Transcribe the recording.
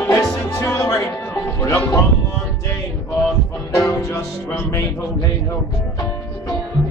Listen to the rain. They'll come one day, but for now just remain. Oh, hey, ho.